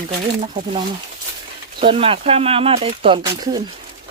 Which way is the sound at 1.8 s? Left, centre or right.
Centre.